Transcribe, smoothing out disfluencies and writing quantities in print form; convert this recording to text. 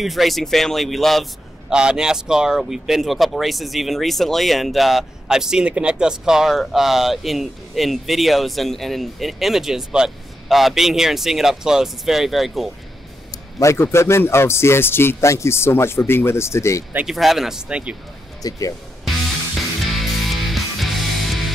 Huge racing family. We love NASCAR. We've been to a couple races even recently, and I've seen the ConnectUs car in videos and in images, but being here and seeing it up close, it's very, very cool. Michael Pittman of CSG, thank you so much for being with us today. Thank you for having us. Thank you. Take care.